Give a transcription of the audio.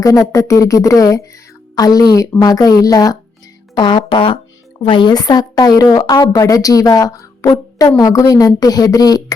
ಮಗನತ್ತ ತಿರುಗಿದ್ರೆ ಅಲ್ಲಿ ಮಗ ಇಲ್ಲ. ಪಾಪ ವಯಸ್ಸಾಗ್ತಾ ಇರೋ ಆ ಬಡ ಜೀವ ಪುಟ್ಟ ಮಗುವಿನಂತೆ ಹೆದರಿ.